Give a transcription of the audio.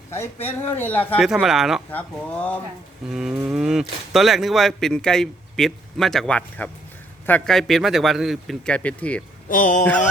ไก่เป็ดเท่านี้แหละครับ เป็ดธรรมดาเนาะ ครับผม ตอนแรกนึกว่าเป็นไก่เป็ดมาจากวัดครับ ถ้าไก่เป็ดมาจากวัดคือเป็นไก่เป็ดเทศ โอ้